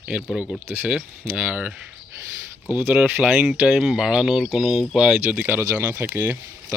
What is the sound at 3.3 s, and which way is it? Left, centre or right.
Speech, centre.